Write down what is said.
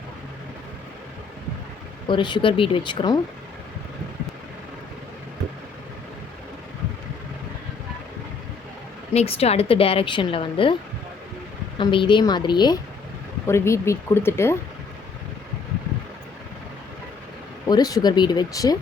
ஒரு sugar beat வச்சுக்கிறோம். Next அடுத்த டைரெக்ஷனில் வந்து நம்ம இதே மாதிரியே ஒரு வீட் பீட் கொடுத்துட்டு ஒரு சுகர் பீடு வச்சு.